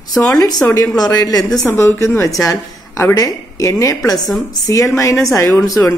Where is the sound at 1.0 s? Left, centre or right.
Left.